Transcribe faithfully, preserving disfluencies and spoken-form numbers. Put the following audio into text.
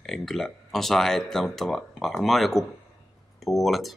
En kyllä osaa heittää, mutta varmaan joku puolet.